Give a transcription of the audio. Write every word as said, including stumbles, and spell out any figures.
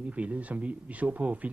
I billedet, som vi, vi så på film.